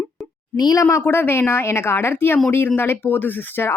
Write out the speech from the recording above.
நீளமாக கூட வேணாம், எனக்கு அடர்த்தியாக முடி இருந்தாலே போதும் சிஸ்டர்.